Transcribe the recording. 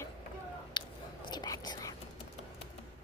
Let's get back to that.